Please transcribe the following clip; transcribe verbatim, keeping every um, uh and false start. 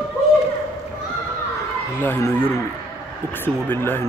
Wallahi no yurmi, uksimu billahi.